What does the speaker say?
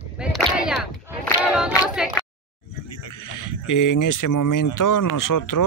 Metralla, el pueblo no se... En este momento nosotros.